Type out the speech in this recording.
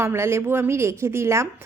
কমলা লেবু আমি রেখে দিলাম।